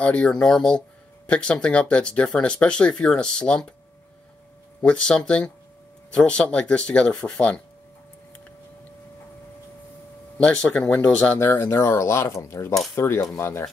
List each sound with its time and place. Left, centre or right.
0.0 s speech: centre
4.8 s speech: centre
10.3 s speech: centre
11.3 s speech: left